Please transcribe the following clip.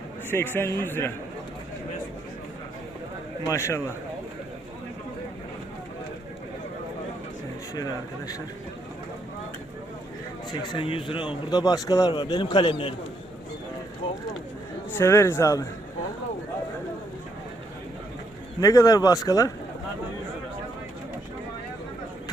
80-100 lira. Maşallah. Evet, şöyle arkadaşlar. 80-100 lira. Burada baskalar var. Benim kalemlerim. Severiz abi. Ne kadar baskalar?